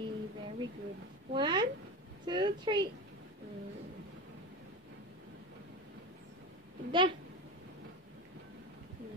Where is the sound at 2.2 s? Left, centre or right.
Centre.